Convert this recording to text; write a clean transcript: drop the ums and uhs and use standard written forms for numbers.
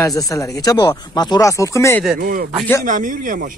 Kanalizatsiyalargacha bor. Motor расход qilmaydi. Yo'q, 120 ming yurgan mashina.